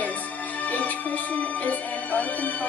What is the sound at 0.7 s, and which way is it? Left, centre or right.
Music, left.